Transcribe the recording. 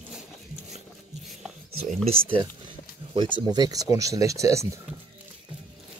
So ein Mist, der rollt immer weg, ist gar nicht so leicht zu essen.